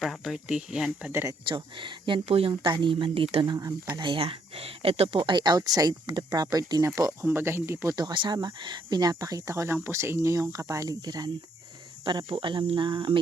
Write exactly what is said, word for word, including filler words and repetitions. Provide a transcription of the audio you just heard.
Property. Yan, padiretso. Yan po yung taniman dito ng ampalaya. Ito po ay outside the property na po. Kumbaga hindi po to kasama. Pinapakita ko lang po sa inyo yung kapaligiran para po alam na may.